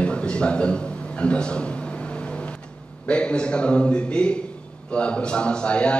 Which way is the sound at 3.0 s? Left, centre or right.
Centre.